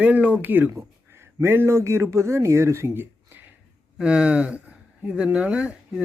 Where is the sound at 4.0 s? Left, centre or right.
Centre.